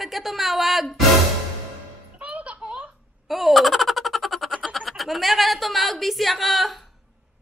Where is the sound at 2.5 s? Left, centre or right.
Centre.